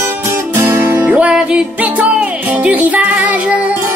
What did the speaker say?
Loin du béton, du rivage.